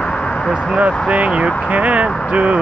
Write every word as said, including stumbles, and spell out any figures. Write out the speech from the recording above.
There's nothing you can't do.